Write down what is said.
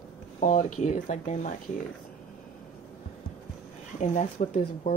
All the kids, like they're my kids. And that's what this world.